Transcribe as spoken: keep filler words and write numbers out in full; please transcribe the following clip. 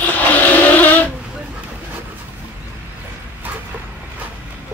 (no speech)